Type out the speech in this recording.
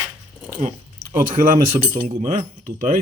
O, odchylamy sobie tą gumę tutaj.